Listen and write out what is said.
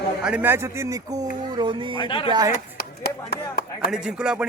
आणि मॅच होती, निकू रोनी तिथे आहेत आणि जिंकलो आपण.